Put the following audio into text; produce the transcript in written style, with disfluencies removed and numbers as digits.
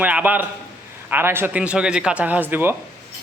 আবার 250-300 কেজি কাঁচা ঘাস দিব।